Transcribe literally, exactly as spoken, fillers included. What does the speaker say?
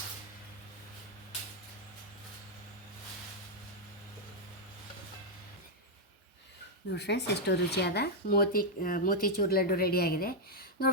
ನೋಡಿ ಫ್ರೆಂಡ್ಸ್, ಎಷ್ಟು ರುಚಿಯಾದ ಮೋತಿ ಮೋತಿಚೂರ್ ಲಡ್ಡು ರೆಡಿಯಾಗಿದೆ. ನೋಡಿ.